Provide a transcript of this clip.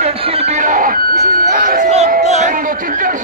শিল্পীরা। ব্যঙ্গচিত্রের।